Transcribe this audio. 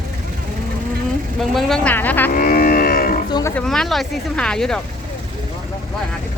เบิ่งเบิ่งเรื่องหนานะคะ สูงก็สิประมาณ145อยู่ดอก 150